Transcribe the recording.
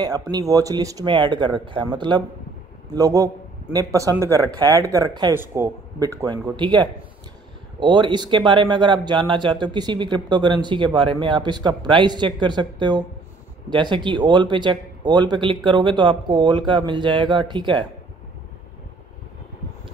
अपनी watch list में add कर रखा है, मतलब लोगों ने पसंद कर रखा है, ऐड कर रखा है इसको, बिटकॉइन को, ठीक है। और इसके बारे में अगर आप जानना चाहते हो किसी भी क्रिप्टो करेंसी के बारे में, आप इसका प्राइस चेक कर सकते हो। जैसे कि ऑल पे क्लिक करोगे तो आपको ऑल का मिल जाएगा, ठीक है।